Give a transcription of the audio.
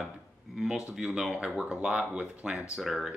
Most of you know I work a lot with plants that are